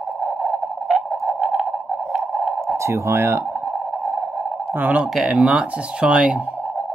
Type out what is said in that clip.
Too high up. Oh, we're not getting much. Let's try.